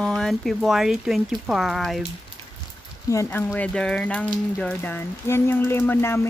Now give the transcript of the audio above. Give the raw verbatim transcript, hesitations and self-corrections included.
February twenty-five. Yan ang weather ng Jordan. Yan yung lemon namin.